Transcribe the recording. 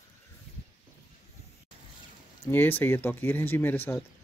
ये सैयद तौकीर हैं जी मेरे साथ।